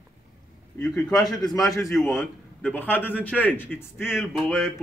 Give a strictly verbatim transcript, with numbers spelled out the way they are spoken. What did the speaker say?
You can crush it as much as you want. The ברכה doesn't change. It's still בורא.